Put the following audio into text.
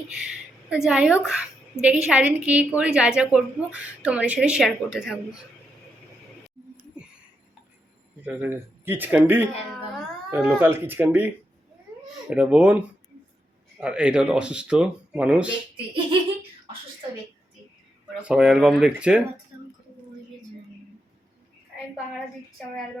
তো যাই হোক, দেখি সারাদিন কী করি, যা যা করবো তোমাদের সাথে শেয়ার করতে থাকবো। কিচকান্ডি, লোকাল কিচকান্ডি। এটা বোন, আর এইটা হলো অসুস্থ মানুষ। ব্যক্তি, অসুস্থ ব্যক্তি। সবাই অ্যালবাম দেখছে। আমি পাহারা দিচ্ছি আমার অ্যালবাম।